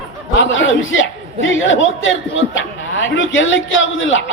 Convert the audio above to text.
ಆ ವಿಷಯ ಹೀಗೆ ಹೇಳಿ ಹೋಗ್ತಾ ಇರ್ತದೆ ಅಂತ ಬಿಡು, ಗೆಲ್ಲಕ್ಕೆ ಆಗುದಿಲ್ಲ.